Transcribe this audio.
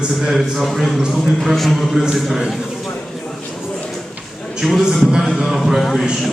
39 за, прийнято. Наступний проект номер 33. Чи буде запитання до даного проекту рішення?